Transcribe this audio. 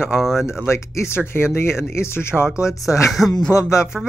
On like Easter candy and Easter chocolates. Love that for me.